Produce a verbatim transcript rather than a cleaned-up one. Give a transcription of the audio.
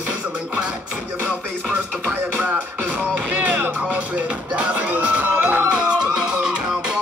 Sizzling cracks, and you fell face first, the fire trap. Dissolving in the cauldron, the acid is scalding. Peace to my hometown.